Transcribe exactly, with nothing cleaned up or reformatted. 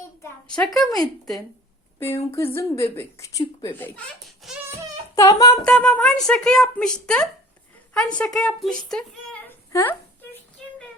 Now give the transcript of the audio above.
Şaka mı ettin? Benim kızım bebek, küçük bebek. Tamam tamam, hani şaka yapmıştın? Hani şaka yapmıştın? Ha?